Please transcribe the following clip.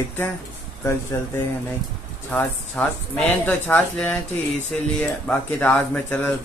देखते हैं कल चलते हैं। नहीं छाछ मेन तो छाछ लेना थी इसीलिए, बाकी तो आज मैं चला।